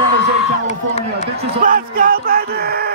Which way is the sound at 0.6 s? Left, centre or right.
Left.